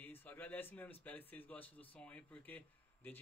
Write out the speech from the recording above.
Só agradece mesmo, espero que vocês gostem do som aí, porque